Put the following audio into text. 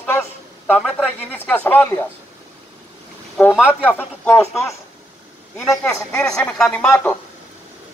Τα μέτρα υγιεινής και ασφάλειας. Κομμάτι αυτού του κόστους είναι και η συντήρηση μηχανημάτων.